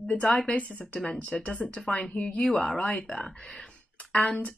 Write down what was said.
The diagnosis of dementia doesn't define who you are either. And